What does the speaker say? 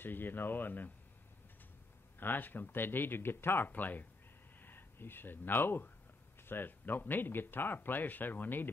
You know, and I asked him if they need a guitar player. He said, no. Says, don't need a guitar player. Said, we need a